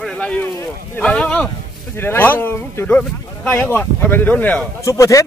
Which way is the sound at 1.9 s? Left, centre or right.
Centre.